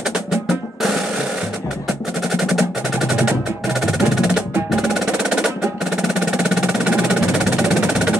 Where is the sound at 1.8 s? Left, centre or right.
Centre.